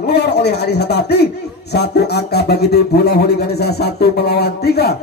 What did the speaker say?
Keluar oleh Anissa tadi. Satu angka bagi tim bola voli Ganesha, 1 melawan 3.